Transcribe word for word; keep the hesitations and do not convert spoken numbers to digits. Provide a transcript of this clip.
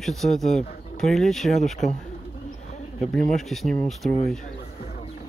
Хочется это прилечь рядышком, обнимашки с ними устроить.